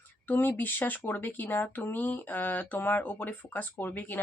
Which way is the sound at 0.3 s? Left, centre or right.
Left.